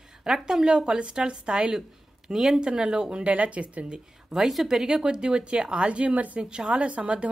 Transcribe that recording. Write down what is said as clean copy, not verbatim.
రక్తంలో కొలెస్ట్రాల్ స్థాయిలు నియంత్రణలో ఉండేలా చేస్తుంది. వయసు పెరిగే కొద్దీ వచ్చే ఆల్జీమర్స్ని చాలా సమర్థ.